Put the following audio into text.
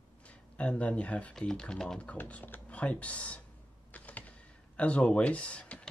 And then you have a command called pipes. As always,